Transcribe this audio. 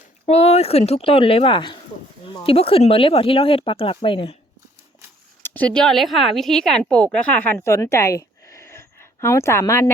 โอ้ยขึ้นทุกต้นเลยว่ะ ที่บ่ขึ้นหมดเลยบ่ที่เราเฮ็ดปักหลักไว้เนี่ย สุดยอดเลยค่ะ วิธีการปลูกนะคะคันสนใจ เราสามารถ